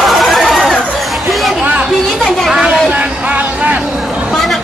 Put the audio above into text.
ทีนี้ใส่ใหญ่เลย มาแรง มาหนัก